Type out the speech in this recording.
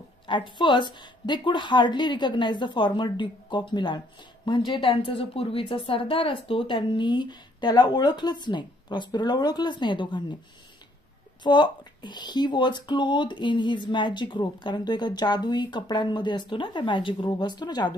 At first they could hardly recognize the former Duke of Milan. म्हणजे त्यांचा जो पूर्वीचा सरदार असतो, त्यांनी त्याला ओळखलंच नाही, प्रॉस्पेरोला ओळखलंच नाही दोघांनी. For he was clothed in his magic robe, कारण तो एका जादुई कपड्यांमध्ये असतो ना, त्या मॅजिक रोब असतो ना, जादू.